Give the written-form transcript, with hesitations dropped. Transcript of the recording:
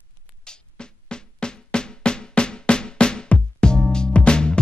(no speech)